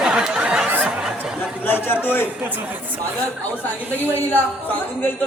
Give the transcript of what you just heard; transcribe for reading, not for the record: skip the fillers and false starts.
ना तुला विचारतोय. मालक, अहो सांगितलं की वहिनीला सांगून गेलो.